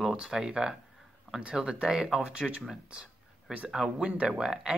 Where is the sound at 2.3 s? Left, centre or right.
Right.